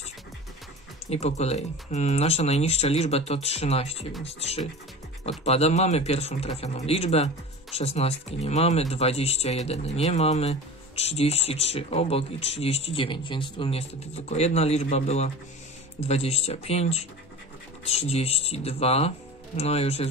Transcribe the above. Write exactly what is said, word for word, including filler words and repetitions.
I po kolei. Nasza najniższa liczba to trzynaście, więc trzy odpada. Mamy pierwszą trafioną liczbę. szesnastki nie mamy, dwadzieścia jeden nie mamy, trzydzieści trzy obok i trzydzieści dziewięć, więc tu niestety tylko jedna liczba była. dwadzieścia pięć, trzydzieści dwa, no już jest.